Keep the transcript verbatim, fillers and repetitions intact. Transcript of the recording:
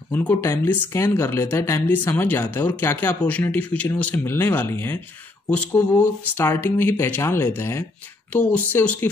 उनको timely scan कर लेता है, टाइमली समझ जाता है और क्या क्या अपॉर्चुनिटी फ्यूचर में उसे मिलने वाली है उसको वो स्टार्टिंग में ही पहचान लेता है, तो उससे उसकी।